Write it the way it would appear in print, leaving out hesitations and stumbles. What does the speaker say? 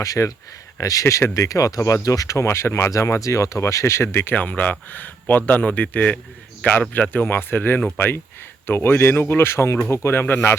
মাসের শেষের দিকে অথবা জ্যৈষ্ঠ মাসের মাঝামাঝি অথবা শেষের দিকে আমরা পদ্মা নদীতে কার্প জাতীয় মাছের রেণু পাই। তো ওই রেণুগুলো সংগ্রহ করে আমরা।